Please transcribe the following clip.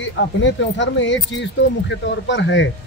अपने त्योंथर में एक चीज़ तो मुख्य तौर पर है।